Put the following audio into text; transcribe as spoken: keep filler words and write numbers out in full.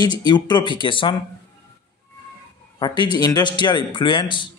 Is eutrophication? What is industrial effluents?